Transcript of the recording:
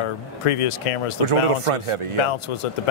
Our previous cameras, the Which are a little front heavy, yeah. balance was at the